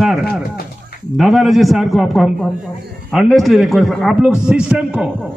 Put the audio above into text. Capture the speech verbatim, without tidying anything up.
Sir, दादा Rajesh sir को आपको हम अर्नेस्टली रिक्वेस्ट, आप लोग सिस्टम को।